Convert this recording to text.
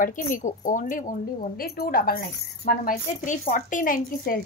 మీకు only only only 299. మనమైతే 349కి sale.